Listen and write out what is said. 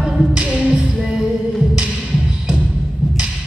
In the flesh.